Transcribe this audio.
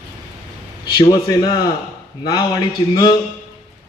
शिवसेना नाव आणि चिन्ह.